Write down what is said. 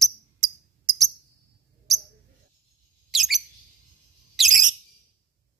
(no speech)